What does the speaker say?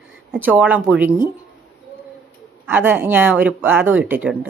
ചോളം പുഴുങ്ങി അത് ഞാൻ അതും ഇട്ടിട്ടുണ്ട്.